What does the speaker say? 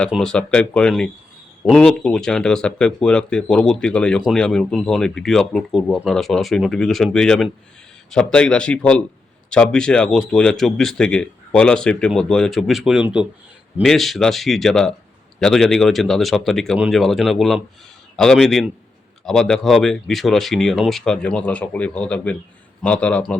এখনও সাবস্ক্রাইব করেননি, অনুরোধ করবো চ্যানেলটাকে সাবস্ক্রাইব করে রাখতে। পরবর্তীকালে যখনই আমি নতুন ধরনের ভিডিও আপলোড করব, আপনারা সরাসরি নোটিফিকেশন পেয়ে যাবেন। সাপ্তাহিক রাশিফল 26শে আগস্ট 2024 থেকে 1 সেপ্টেম্বর 2024 পর্যন্ত মেষ রাশি যারা জাতক জাতিকা রয়েছেন, তাদের সপ্তাহটি কেমন যাবে আলোচনা করলাম। আগামী দিন আবার দেখা হবে বৃষ রাশি নিয়ে। নমস্কার, জয় মা তারা, সকলেই ভালো থাকবেন। মা তারা আপনার।